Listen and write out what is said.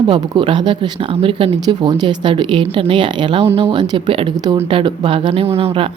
బాబుకు రాధాకృష్ణ అమెరికా నుంచి ఫోన్ చేస్తాడు. ఏంటన్నయ్య ఎలా ఉన్నావు అని చెప్పి అడుగుతూ ఉంటాడు. బాగానే ఉన్నావురా.